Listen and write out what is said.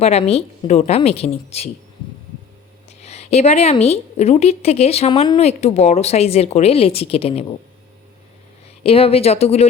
এবার আমি ডোটা মেখে নিচ্ছি। এবারে আমি রুটির থেকে সামান্য একটু বড় সাইজের করে লেচি কেটে নেব। এভাবে যতগুলো